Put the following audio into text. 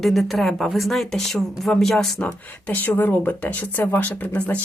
Не треба. Ви знаєте, що вам ясно те, що ви робите, що це ваше предназначення.